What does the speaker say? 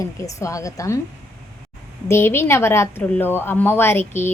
స్వాగతం. దేవీ నవరాత్రుల్లో అమ్మవారికి